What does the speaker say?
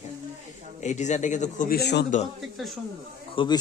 এই ডিজাইনটা কিন্তু খুবই সুন্দর, প্রত্যেকটা সুন্দর, খুবই।